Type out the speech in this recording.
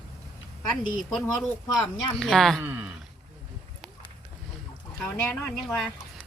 ฟันดีคนหัวลูกพร้อมย่ำเห็น ค่ะ เขาแน่นอนยังว่า